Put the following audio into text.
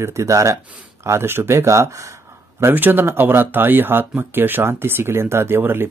ನೀಡುತ್ತಿದ್ದಾರೆ. ಆದಷ್ಟು ಬೇಗ ರವಿಚಂದ್ರನ್ ಅವರ ತಾಯಿ ಆತ್ಮಕ್ಕೆ ಶಾಂತಿ ಸಿಗಲಿ ಅಂತ ದೇವರಲ್ಲಿ.